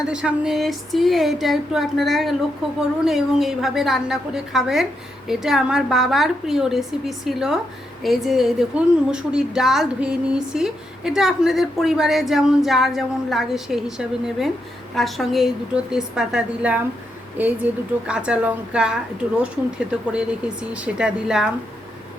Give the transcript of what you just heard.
আপনাদের সামনে এসছি, এটা একটু আপনারা লক্ষ্য করুন এবং এইভাবে রান্না করে খাবেন। এটা আমার বাবার প্রিয় রেসিপি ছিল। এই যে দেখুন, মুসুরির ডাল ধুয়ে নিয়েছি। এটা আপনাদের পরিবারে যেমন যার যেমন লাগে সেই হিসাবে নেবেন। তার সঙ্গে এই দুটো তেজপাতা দিলাম, এই যে দুটো কাঁচা লঙ্কা, একটু রসুন থেতো করে রেখেছি সেটা দিলাম।